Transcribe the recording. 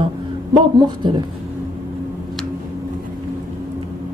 باب مختلف.